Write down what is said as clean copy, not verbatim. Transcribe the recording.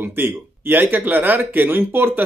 Contigo. Y hay que aclarar que no importa.